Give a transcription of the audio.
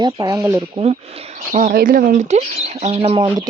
பழங்கள் இருக்கும். இதில் வந்துட்டு நம்ம வந்துட்டு.